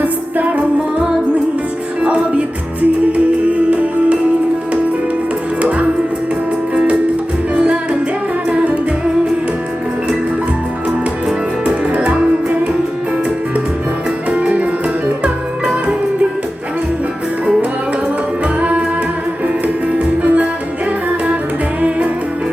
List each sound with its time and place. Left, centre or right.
0.0 s music: right
7.5 s music: right
11.6 s music: right
14.3 s music: right
18.4 s music: right
21.8 s music: right